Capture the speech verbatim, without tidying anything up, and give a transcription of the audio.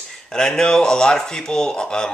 And I know a lot of people um,